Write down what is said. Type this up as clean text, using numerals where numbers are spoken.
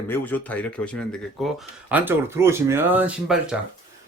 매우 좋다, 이렇게 보시면 되겠고, 안쪽으로 들어오시면 신발장.